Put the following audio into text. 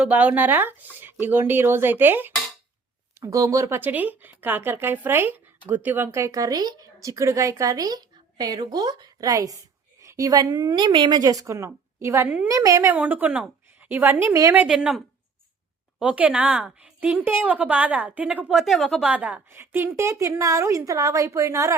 బాగున్నారా? ఇగోండి, ఈరోజైతే గోంగూర పచ్చడి, కాకరకాయ ఫ్రై, గుత్తి వంకాయ కర్రీ, చిక్కుడుకాయ కర్రీ, పెరుగు, రైస్. ఇవన్నీ మేమే చేసుకున్నాం, ఇవన్నీ మేమే వండుకున్నాం, ఇవన్నీ మేమే తిన్నాం. ఓకేనా? తింటే ఒక బాధ, తినకపోతే ఒక బాధ. తింటే తిన్నారు, ఇంత లావు అయిపోయినారు.